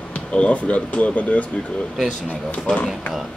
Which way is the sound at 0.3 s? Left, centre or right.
Left.